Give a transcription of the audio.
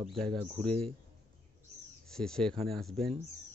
সব জায়গা ঘুরে শেষে এখানে আসবেন।